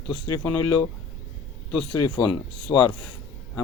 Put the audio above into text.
তুসরিফুন হইল তুসরিফুন সোয়ার্ফ।